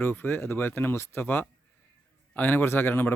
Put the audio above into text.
Roof, അതുപോലെ തന്നെ മുസ്തഫ, അങ്ങനെ കുറച്ച് ആൾക്കാരാണ് ഇവിടെ.